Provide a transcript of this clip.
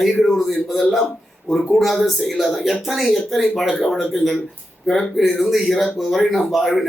கை கழுவுறது என்பதெல்லாம் ஒரு கூடாத செயலாக தான். எத்தனை எத்தனை பழக்க வழக்கங்கள் பிறப்பிலிருந்து இறப்பு வரை நம் வாழ்வின்.